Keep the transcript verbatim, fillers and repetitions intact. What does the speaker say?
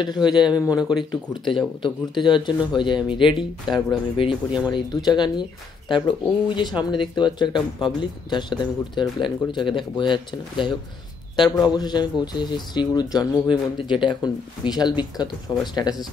হয়ে যায় আমি মনে করি একটু ঘুরতে যাব। তো ঘুরতে যাওয়ার জন্য হয়ে যায় আমি রেডি। তারপর আমি বেরিয়ে পড়ি আমার এই দু চাকা নিয়ে। তারপর ওই যে সামনে দেখতে পাচ্ছ একটা পাবলিক, যার সাথে আমি ঘুরতে যাওয়ার প্ল্যান করি, যাকে দেখা বোঝা যাচ্ছে না, যাই হোক। তারপর অবশেষে আমি পৌঁছে গেছি শ্রীগুরুর জন্মভূমি মন্দির, যেটা এখন বিশাল বিখ্যাত, সবার স্ট্যাটাসে।